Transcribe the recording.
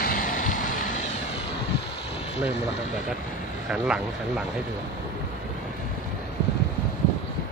เริ่มแล้วครับเดี๋ยวจะหันหลังให้ดู